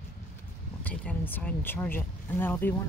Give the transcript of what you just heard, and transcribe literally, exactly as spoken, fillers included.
We'll take that inside and charge it, and that'll be one.